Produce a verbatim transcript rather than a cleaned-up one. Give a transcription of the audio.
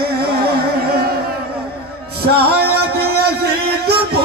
शायद यज़ीद।